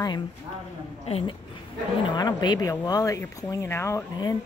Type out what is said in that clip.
And, you know, I don't baby a wallet. You're pulling it out and in.